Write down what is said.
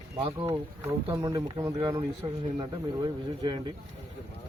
మాకు ప్రభుత్వం నుండి, ముఖ్యమంత్రి గారి నుండి ఇన్స్ట్రక్షన్స్ ఏంటంటే మీరు పోయి విజిట్ చేయండి.